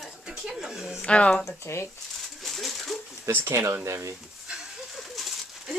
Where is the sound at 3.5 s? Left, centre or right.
Right.